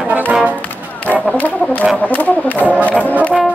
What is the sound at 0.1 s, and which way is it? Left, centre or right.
Music, right.